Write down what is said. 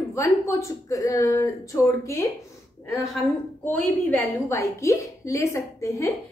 1 को छोड़ के हम कोई भी वैल्यू y की ले सकते हैं।